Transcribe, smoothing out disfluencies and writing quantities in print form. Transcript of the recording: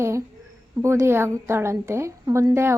ಬೂದಿಯಾಗುತ್ತಾಳಂತೆ. ಮುಂದೆ.